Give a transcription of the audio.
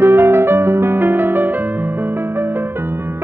(no speech)